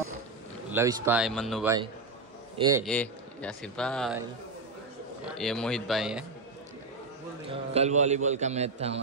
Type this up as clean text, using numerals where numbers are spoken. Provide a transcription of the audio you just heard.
Lavish भाई, मन्नू भाई, ये यासिर भाई, ये मोहित भाई है। कल वॉलीबॉल का मैच था।